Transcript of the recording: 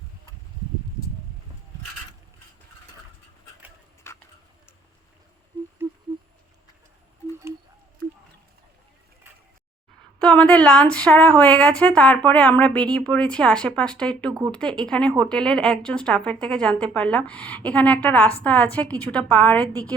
তো আমাদের লাঞ্চ সারা হয়ে গেছে, তারপরে আমরা বেরিয়ে পড়েছি আশেপাশটা একটু ঘুরতে। এখানে হোটেলের একজন স্টাফের থেকে জানতে পারলাম এখানে একটা রাস্তা আছে কিছুটা পাহাড়ের দিকে।